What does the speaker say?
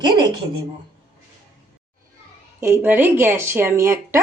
রেখে দেব। এইবারে গ্যাসে আমি একটা